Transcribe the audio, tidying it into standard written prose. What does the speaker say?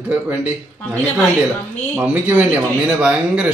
വേണ്ടി, ഞങ്ങൾക്ക് വേണ്ടിയല്ല, മമ്മിക്ക് വേണ്ടിയാ. മമ്മീനെ ഭയങ്കര.